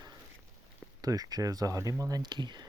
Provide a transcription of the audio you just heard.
Той ще взагалі маленький.